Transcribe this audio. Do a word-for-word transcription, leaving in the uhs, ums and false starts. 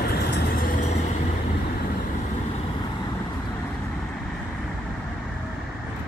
(no speech)